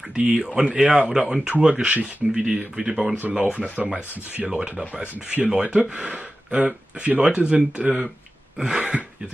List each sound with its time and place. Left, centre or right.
0.1 s speech: centre
1.1 s speech: centre
3.2 s speech: right; by 5.0 s centre
5.1 s speech: right
5.5 s speech: centre